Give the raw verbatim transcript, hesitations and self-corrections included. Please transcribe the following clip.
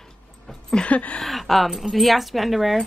um, he asked me underwear.